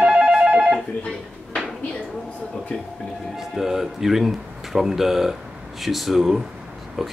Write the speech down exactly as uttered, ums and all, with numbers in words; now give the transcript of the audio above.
Okay, finish it. We need a room soon. Okay, finish it. The urine from the Shih Tzu. Okay.